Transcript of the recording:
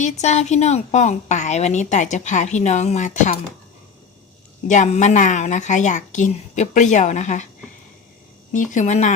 ดีจ้าพี่น้องป้องป่ายวันนี้ต่ายจะพาพี่น้องมาทำ ยำมะนาวนะคะ อยากกินเปรี้ยวๆนะคะ นี่คือมะนาว